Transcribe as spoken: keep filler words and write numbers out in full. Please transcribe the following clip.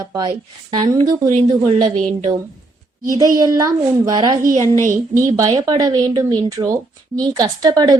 நன்கு புரிந்து கொள்ள வேண்டும். இதையெல்லாம் உன் வராகி அன்னை நீ பயப்பட வேண்டும் என்றோ நீ கஷ்டப்பட.